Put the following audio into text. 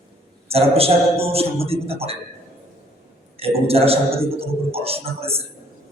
যারা পেশাগত সাংবাদিকতা করেন এবং যারা সাংবাদিকতার উপর পড়াশোনা করেছেন।